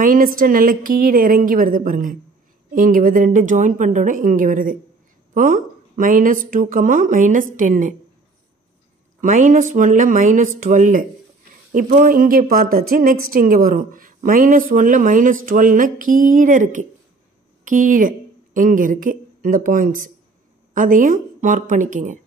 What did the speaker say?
-10 நல்லா கீழே இறங்கி வருது பாருங்கள். இங்கே வந்து ரெண்டும் ஜாயின் பண்ணுறோட இங்கே வருது. இப்போது -2, -10, -1ல் -12. இப்போது இங்கே பார்த்தாச்சு. நெக்ஸ்ட் இங்கே வரும். -1ல் -12னா கீழே இருக்குது, கீழே எங்கே இருக்குது இந்த பாயிண்ட்ஸ், அதையும் மார்க் பண்ணிக்கோங்க.